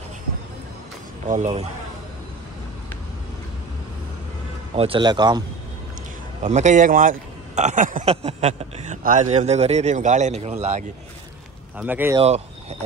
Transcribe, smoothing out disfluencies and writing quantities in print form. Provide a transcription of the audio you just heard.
और लो भाई, और चले काम। और मैं कही एक वहाँ आज जब देखो री री में गाली निकलने लागी। हमें कही।